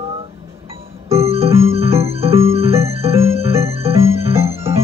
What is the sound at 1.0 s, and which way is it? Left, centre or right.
Music, right.